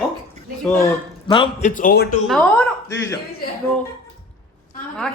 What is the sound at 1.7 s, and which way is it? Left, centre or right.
Speech, left.